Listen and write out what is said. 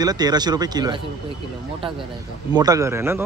दिला 1300 रुपये किलो आहे. 1300 रुपये किलो. मोठा घर आहे तो. मोठा घर आहे ना तो.